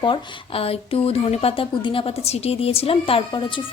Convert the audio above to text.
পর একটু ধনেপাতা পুদিনা পাতা ছিটিয়ে দিয়েছিলাম। তারপর হচ্ছে।